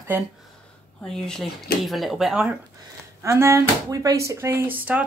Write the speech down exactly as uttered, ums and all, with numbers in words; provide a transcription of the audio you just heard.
In. I usually leave a little bit out. And then we basically start.